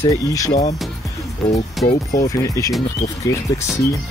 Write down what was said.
einschlagen. Und GoPro war eigentlich darauf gerichtet gewesen.